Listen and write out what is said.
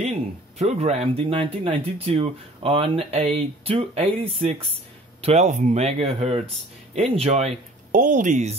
Programmed in 1992 on a 286 12 megahertz. Enjoy oldies.